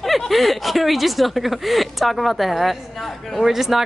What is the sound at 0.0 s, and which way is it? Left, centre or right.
Speech, centre.